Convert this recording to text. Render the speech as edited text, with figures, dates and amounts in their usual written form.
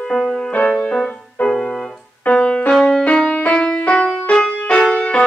(no speech)